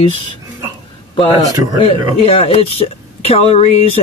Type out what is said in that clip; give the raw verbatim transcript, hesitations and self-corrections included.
But That's too hard to do. Yeah, it's calories.